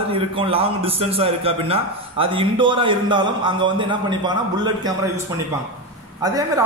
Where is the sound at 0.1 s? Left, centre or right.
Centre.